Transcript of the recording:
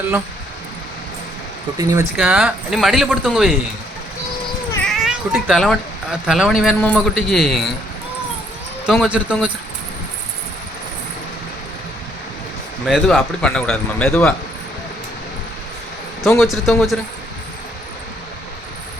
எல்லாம் குட்டி நீ வச்சுக்கா. நீ மடியில் போட்டு தூங்க வை. குட்டிக்கு தலைவணி தலைவணி வேணுமாம்மா குட்டிக்கு? தூங்க வச்சிரு, தூங்க வச்சிரு. மெதுவா, அப்படி பண்ணக்கூடாதும்மா, மெதுவா தூங்க வச்சிரு, தூங்க வச்சிரு.